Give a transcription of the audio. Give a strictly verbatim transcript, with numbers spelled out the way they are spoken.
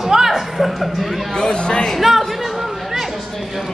What? Go Shane. No, give me a little bit.